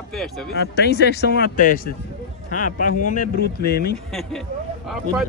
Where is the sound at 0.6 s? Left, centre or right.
Left.